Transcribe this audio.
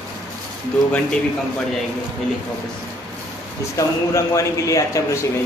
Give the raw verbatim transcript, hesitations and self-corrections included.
दो घंटे भी कम पड़ जाएंगे. पहले वापस इसका मुंह रंगवाने के लिए अच्छा ब्रश है.